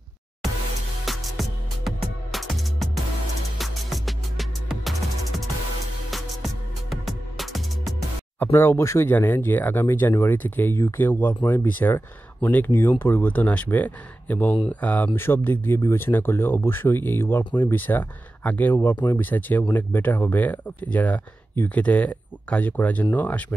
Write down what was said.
আপনারা অবশ্যই জানেন যে আগামী জানুয়ারি থেকে UK work permit ভিসার অনেক নিয়ম পরিবর্তন আসবে এবং সব দিক দিয়ে বিবেচনা করলে অবশ্যই এই work permit visa আগের ওয়ার্ক পারমিট ভিসার চেয়ে অনেক বেটার হবে যারা ইউকেতে কাজ করার জন্য আসবেন।